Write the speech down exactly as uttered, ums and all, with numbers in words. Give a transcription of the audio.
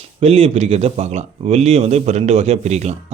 வெள்ளியை பிரிக்கிறத பார்க்கலாம். வெள்ளியை வந்து இப்போ ரெண்டு வகையாக பிரிக்கலாம்.